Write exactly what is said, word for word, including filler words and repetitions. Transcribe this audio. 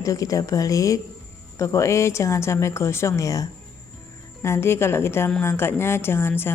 Itu kita balik. Pokoknya jangan sampai gosong ya. Nanti kalau kita mengangkatnya jangan sampai.